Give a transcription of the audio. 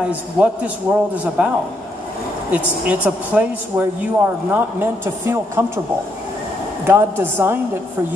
What this world is about. It's a place where you are not meant to feel comfortable. God designed it for you.